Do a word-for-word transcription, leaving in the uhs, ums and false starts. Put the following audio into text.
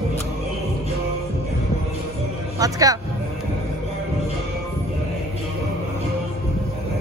Let's go.